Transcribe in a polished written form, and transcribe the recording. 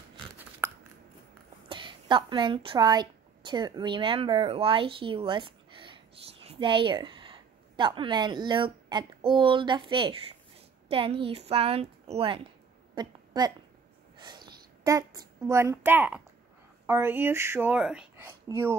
Duckman tried to remember why he was there. Duckman looked at all the fish. Then he found one. But that's one dead. Are you sure you